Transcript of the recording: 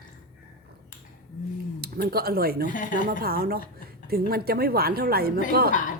มันก็อร่อยเนาะน้ำมะพร้าวเนาะถึงมันจะไม่หวานเท่าไหร่มันก็ ไม่หวาน